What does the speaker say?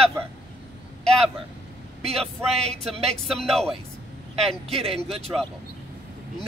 Ever, ever be afraid to make some noise and get in good trouble.